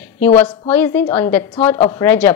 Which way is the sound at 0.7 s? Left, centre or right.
Centre.